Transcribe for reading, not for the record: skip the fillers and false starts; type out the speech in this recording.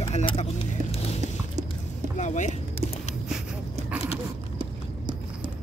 Halata ko nun eh. Laway.